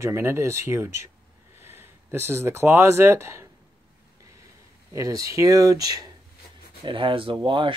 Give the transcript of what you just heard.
And it is huge. This is the closet. It is huge. It has the